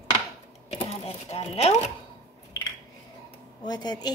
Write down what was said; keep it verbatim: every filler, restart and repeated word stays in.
አደርጋለሁ። ወተቴ።